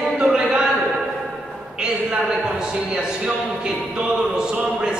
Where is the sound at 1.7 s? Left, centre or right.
Centre.